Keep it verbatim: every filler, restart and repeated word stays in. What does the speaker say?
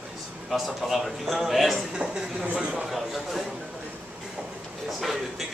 Passo a palavra aqui para o mestre. Já falei, já falei. É isso aí, tem que